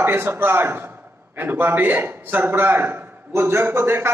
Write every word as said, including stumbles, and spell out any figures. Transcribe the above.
A surprise, and what a surprise. वो जग को देखा।